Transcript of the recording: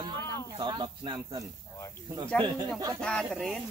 សោត10ឆ្នាំសិន។ អញ្ចឹងខ្ញុំគិតថាតរេន។